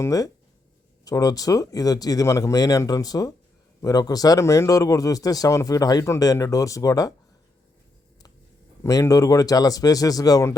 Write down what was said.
ఉంది, చూడవచ్చు. ఇది మనకు మెయిన్ ఎంట్రన్స్. మీరు ఒక్కసారి మెయిన్ డోర్ కూడా చూస్తే 7 ఫీట్ హైట్ ఉంటాయండి డోర్స్ కూడా. మెయిన్ డోర్ కూడా చాలా స్పేసెస్గా ఉంటాయి.